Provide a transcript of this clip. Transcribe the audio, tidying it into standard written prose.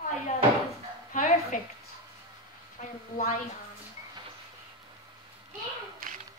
Oh yeah, this is perfect. My lion.